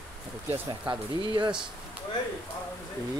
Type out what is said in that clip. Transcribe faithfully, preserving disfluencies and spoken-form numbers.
Aqui as mercadorias. E